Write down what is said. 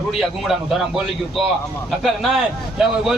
રૂડિયા ગુમડાનું ધરમ બોલી ગયું તો, નકર નહીં. બોલ.